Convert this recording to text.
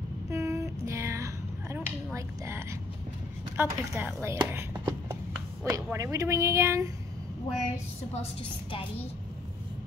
Nah, I don't like that. I'll pick that later. Wait, what are we doing again? We're supposed to study.